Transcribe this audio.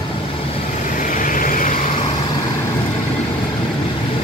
(no speech)